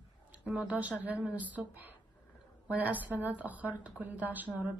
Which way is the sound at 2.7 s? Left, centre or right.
Right.